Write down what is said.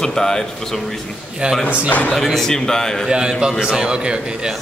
Died for some reason. Yeah, I didn't see him I didn't see him die. Yeah, I thought the same. Okay, yeah.